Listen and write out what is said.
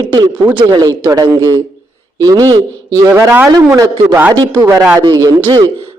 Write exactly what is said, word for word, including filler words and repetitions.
வீட்டில் பூஜைகளை தொடங்கு. இனி எவராலும் உனக்கு பாதிப்பு வராது என்று.